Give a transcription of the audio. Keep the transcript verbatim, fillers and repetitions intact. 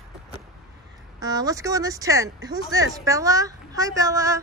Uh, let's go in this tent. Who's this? Bella? Hi, Bella.